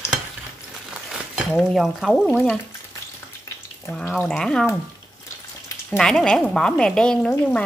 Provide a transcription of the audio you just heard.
Ồ, giòn khấu luôn á nha. Wow, đã không? Nãy đáng lẽ còn bỏ mè đen nữa nhưng mà.